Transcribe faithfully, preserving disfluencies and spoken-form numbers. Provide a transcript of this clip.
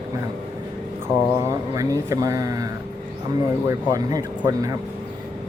นะครับ ขอวันนี้จะมา อำนวยอวยพรให้ทุกคนนะครับ